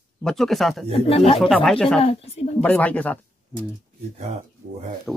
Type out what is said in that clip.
बच्चों के साथ, छोटा भाई के साथ, बड़े भाई के साथ। था वो है। तो।